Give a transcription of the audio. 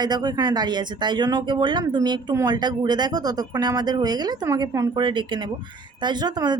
দেখো এখানে দাঁড়িয়ে আছে, তাই জন্য ওকে বললাম তুমি একটু মলটা ঘুরে দেখো, ততক্ষণে আমাদের হয়ে গেলে তোমাকে ফোন করে ডেকে নেবো। তাই জন্য তোমাদের।